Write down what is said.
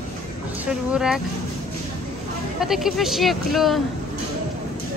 شو الوراك هذا كيفاش ياكلوه؟